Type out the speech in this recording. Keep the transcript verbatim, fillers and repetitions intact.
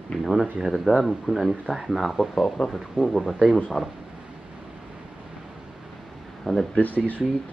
من هنا في هذا الباب ممكن أن يفتح مع غرفة أخرى فتكون غرفتين مصعدة. هذا ال Prestige Suite.